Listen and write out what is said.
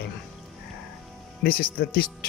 This is the